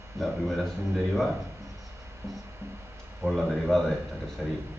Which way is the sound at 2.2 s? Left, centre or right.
Right.